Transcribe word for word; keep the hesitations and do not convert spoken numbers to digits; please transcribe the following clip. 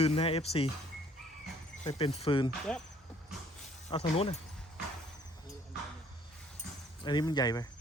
นนะ F C ไปเป็นฟืน Yep. เอาทางนู้นน่ะอันนี้มันใหญ่ไป